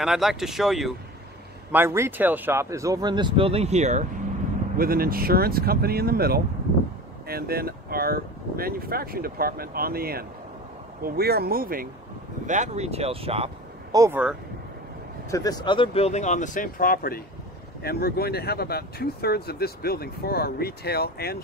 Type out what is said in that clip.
And I'd like to show you, my retail shop is over in this building here with an insurance company in the middle and then our manufacturing department on the end. Well, we are moving that retail shop over to this other building on the same property. And we're going to have about 2/3 of this building for our retail and